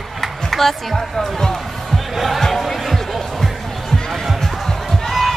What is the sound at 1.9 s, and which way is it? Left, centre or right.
Crowd, centre.